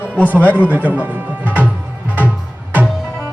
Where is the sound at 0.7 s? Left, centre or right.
Right.